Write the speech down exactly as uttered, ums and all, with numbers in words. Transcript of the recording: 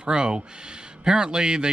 Pro. Apparently, they